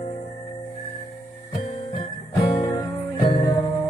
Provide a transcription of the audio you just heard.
Oh, now you know.